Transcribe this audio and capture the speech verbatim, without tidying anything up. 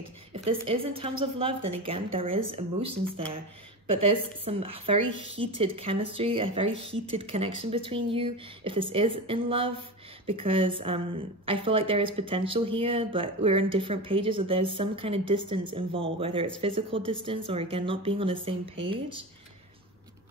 If this is in terms of love, then again, there is emotions there. But there's some very heated chemistry, a very heated connection between you. If this is in love, because um, I feel like there is potential here, but we're in different pages, or there's some kind of distance involved, whether it's physical distance or again, not being on the same page.